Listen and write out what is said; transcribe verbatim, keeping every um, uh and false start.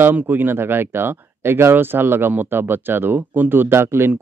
Koi kena thaka ekta এঘাৰ চাল লগা মতা বাচ্চাটো কোনটো ডাকলেন।